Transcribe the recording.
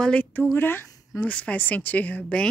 A leitura nos faz sentir bem.